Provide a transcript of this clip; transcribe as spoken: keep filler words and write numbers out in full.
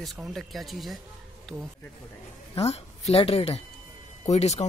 Discount है, क्या चीज़ है। तो हाँ, फ्लैट रेट है, कोई डिस्काउंट।